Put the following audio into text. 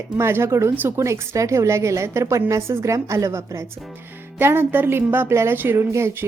माझ्याकडून चुकून एक्स्ट्रा ठेवला गेलाय, तर 50च ग्रॅम आलं वापरायचं. त्यानंतर लिंब आपल्याला चिरून घ्यायची.